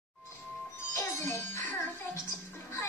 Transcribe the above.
Isn't it perfect?